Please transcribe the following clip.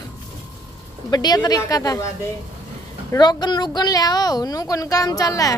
बढ़िया तरीका था। रोगन रुगन ले आओ, नू कौन काम चल है।